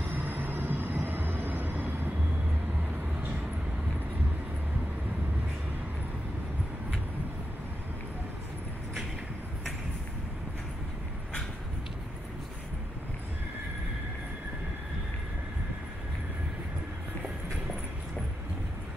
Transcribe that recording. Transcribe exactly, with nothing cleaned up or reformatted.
(no speech)